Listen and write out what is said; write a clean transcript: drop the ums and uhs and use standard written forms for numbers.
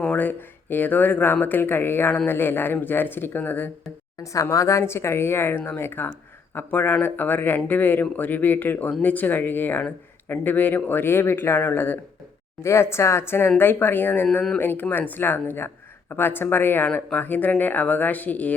മോള് ഏതോ ഒരു ഗ്രാമത്തിൽ കഴിയുകയാണെന്നല്ലേ എല്ലാവരും വിചാരിച്ചിരിക്കുന്നത്. ഞാൻ സമാധാനിച്ച് കഴിയുകയായിരുന്നു മേഘ. അപ്പോഴാണ് അവർ രണ്ടുപേരും ഒരു വീട്ടിൽ ഒന്നിച്ച് കഴിയുകയാണ്. രണ്ടുപേരും ഒരേ വീട്ടിലാണുള്ളത്. എന്തേ അച്ഛാ, അച്ഛൻ എന്തായി പറയുന്നതെന്നൊന്നും എനിക്ക് മനസ്സിലാവുന്നില്ല. അപ്പോൾ അച്ഛൻ പറയുകയാണ്, മഹേന്ദ്രന്റെ അവകാശി.